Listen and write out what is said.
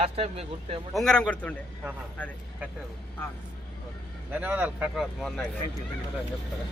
Last time మీ గుర్తు ఏమంటే? ఉంగరం గుర్తుండే. అదే. కట్టె. అవును. ధన్యవాదాలు కట్రావత్ మోహన్ నాయక్ గారు. Thank you. చెప్తారా?